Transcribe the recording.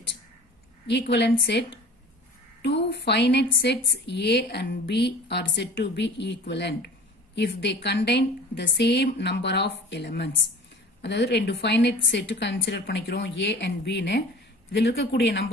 Equivalent set. Two finite sets A and B are said to be equivalent if they contain the same number of elements. அதாவது ரெண்டு finite set consider பண்ணிக்கிறோம் A and Bன்னு. இதில் இருக்கக்கூடிய number